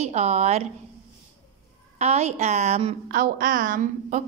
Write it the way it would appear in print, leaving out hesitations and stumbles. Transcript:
Are, I am أو am.